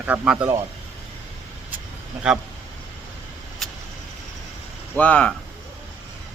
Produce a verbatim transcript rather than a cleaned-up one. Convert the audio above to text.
นะครับ มาตลอด นะครับ ว่า